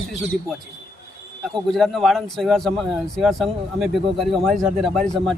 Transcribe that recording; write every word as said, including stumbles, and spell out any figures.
સુધી પહોંચીશું. આખો ગુજરાતનો વાળંદ સેવા સમા- સેવા સંઘ અમે ભેગો કર્યો. અમારી સાથે રબારી સમાજ.